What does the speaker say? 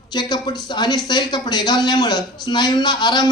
चे कपडे आणि सैल कपडे घालण्यामुळं स्नायूंना आराम.